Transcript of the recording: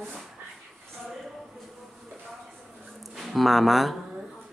Mama.